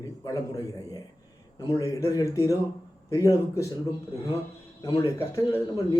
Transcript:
வளமுறையிறைய நம்மளுடைய இடர்கள் தீரும், பெரிய அளவுக்கு செல்வம் பெருகும், நம்மளுடைய கஷ்டங்களை நம்ம.